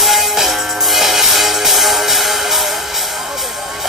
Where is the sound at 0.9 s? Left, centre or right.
Centre.